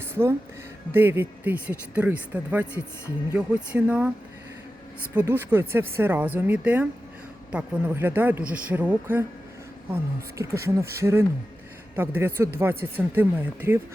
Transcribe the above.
Крісло 9327 його ціна. З подушкою це все разом іде. Так воно виглядає дуже широке. А ну, скільки ж воно в ширину? Так, 920 сантиметрів.